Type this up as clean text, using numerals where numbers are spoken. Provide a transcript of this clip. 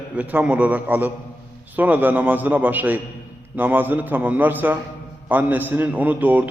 Ve tam olarak alıp sonra da namazına başlayıp namazını tamamlarsa annesinin onu doğurduğu.